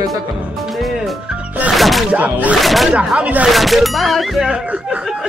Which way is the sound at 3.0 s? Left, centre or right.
Right.